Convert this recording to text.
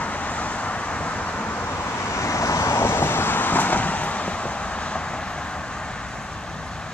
(no speech)